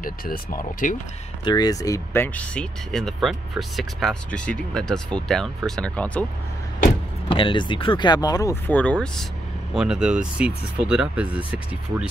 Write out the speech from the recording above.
To this model too. There is a bench seat in the front for 6 passenger seating that does fold down for center console. And it is the crew cab model with 4 doors. One of those seats is folded up as a 60-40.